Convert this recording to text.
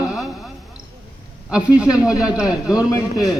Official हो जाता है गवर्नमेंट।